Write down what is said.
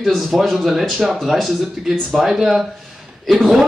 Das ist für euch unser letzter. Am 30.07. geht's weiter in Roland.